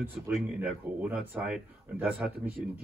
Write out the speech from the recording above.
Zu bringen in der Corona-Zeit. Und das hatte mich in